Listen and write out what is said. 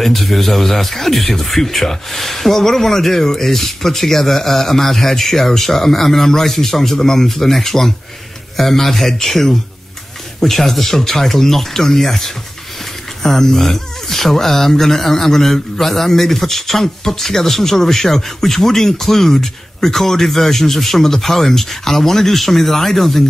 Interviews, I was asked, how do you see the future? Well, what I want to do is put together a Madhead show. So, I mean, I'm writing songs at the moment for the next one, Madhead 2, which has the subtitle Not Done Yet. Right. So I'm gonna write that, maybe put together some sort of a show which would include recorded versions of some of the poems, and I want to do something that I don't think